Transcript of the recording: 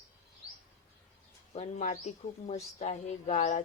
पण माती खूप मस्त आहे, गाळा.